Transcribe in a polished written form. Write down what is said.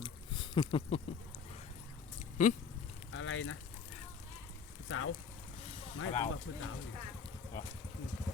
อะไรนะ ผู้สาว ไม่ ผมว่าผู้สาวนี่ เหรอ?